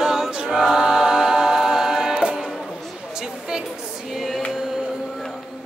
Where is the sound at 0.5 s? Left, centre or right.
Centre.